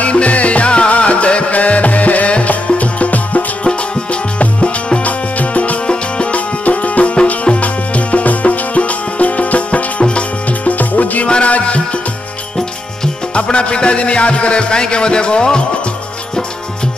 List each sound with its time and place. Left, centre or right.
0.0 s music: left
5.0 s music: left
5.9 s music: left
11.2 s music: left
13.3 s music: left